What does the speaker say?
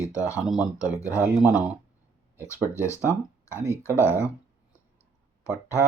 సీత, హనుమంత విగ్రహాలని మనం ఎక్స్పెక్ట్ చేస్తాం. కానీ ఇక్కడ.